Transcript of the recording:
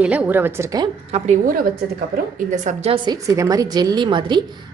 ஊற வச்சுருக்கேன். அப்படி ஊற வச்சதுக்கப்புறம் இந்த சப்ஜா சீட்ஸ் இதே மாதிரி ஜெல்லி மாதிரி.